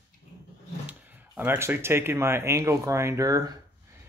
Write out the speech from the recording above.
I'm actually taking my angle grinder.